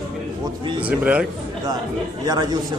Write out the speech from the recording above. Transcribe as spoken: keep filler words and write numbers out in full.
Вот видите. Земляк? Да. Я родился.